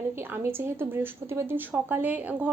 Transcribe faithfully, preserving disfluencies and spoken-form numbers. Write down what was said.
কি আমি যেহেতু বৃহস্পতিবার দিন সকালে ঘর।